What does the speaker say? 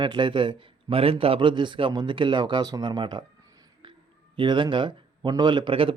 మరింత అభివృద్ధి దిశగా ముందుకెళ్ళే అవకాశం ఉందన్నమాట. ఈ విధంగా ఉండవల్లి ప్రగతి.